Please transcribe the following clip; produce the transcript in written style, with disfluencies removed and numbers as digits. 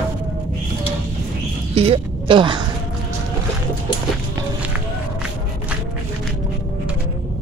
Iya.